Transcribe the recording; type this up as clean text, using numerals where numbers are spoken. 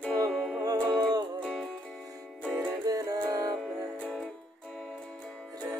तेरे बिना मैं।